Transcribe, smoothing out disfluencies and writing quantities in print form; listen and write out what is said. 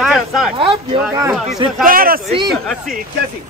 60, 70, 80, 80, 81।